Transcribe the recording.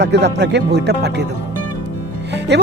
কিন্তু আপনাকে বইটা পাঠিয়ে দেবো। এবং